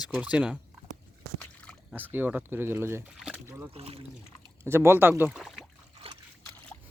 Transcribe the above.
করছি না, আজকে হঠাৎ করে গেল যে। আচ্ছা বল তাক দো।